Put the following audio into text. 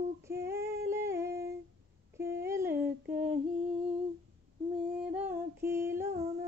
खेले खेल कहीं मेरा खिलौना।